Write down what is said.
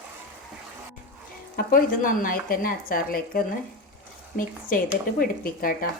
അപ്പോൾ ഇത് നന്നായി തന്നെ അച്ചാറിലേക്ക് ഒന്ന് മിക്സ് ചെയ്തിട്ട് പിടിപ്പിക്കാം കേട്ടോ.